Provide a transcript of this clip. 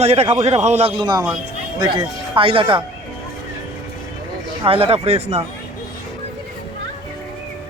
যেটা খাবো সেটা ভালো লাগলো না আমার দেখে। আইলাটা ফ্রেশ না।